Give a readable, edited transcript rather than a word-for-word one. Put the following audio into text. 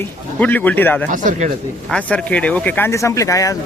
कुठली कुलटी दादा? असर खेळत. आज सर खेडे. ओके. कांदे संपले काय आज?